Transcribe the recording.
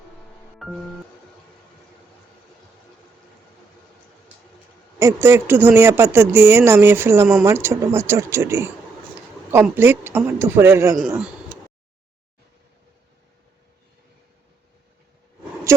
এতে একটু ধনিয়া পাতা দিয়ে নামিয়ে ফেললাম আমার ছোটো মাছ চচ্চড়ি। কমপ্লিট আমার দুপুরের রান্না।